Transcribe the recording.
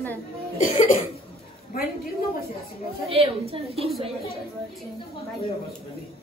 ए हुन्छ।